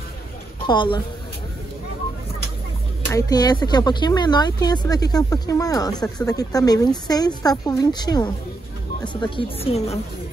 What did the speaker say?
Cola. Aí tem essa aqui é um pouquinho menor e tem essa daqui que é um pouquinho maior. Só que essa daqui também vem 6, tá por 21. Essa daqui de cima.